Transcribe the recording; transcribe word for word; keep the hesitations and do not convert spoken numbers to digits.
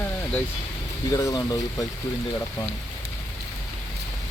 Guys, ഈ കിടക്കുന്നുണ്ടോ? ഒരു five സ്പീഡിന്റെ കിടപ്പാണ്.